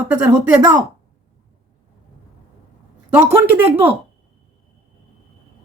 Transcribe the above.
অত্যাচার হতে দাও, তখন কি দেখবো?